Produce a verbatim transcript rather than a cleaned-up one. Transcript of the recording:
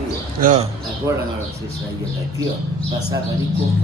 Ah. Agora na hora que você saía daqui, ó, passava ali e comprava.